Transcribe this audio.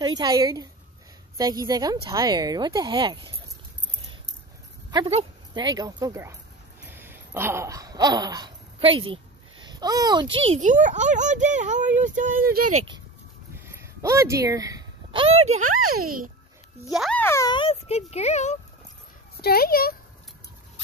Are you tired? It's like he's like, I'm tired. What the heck? Harper, go. There you go. Go, girl. Oh, crazy. Oh, geez, you were out all day. How are you so energetic? Oh, dear. Oh, hi. Yes, good girl. Australia.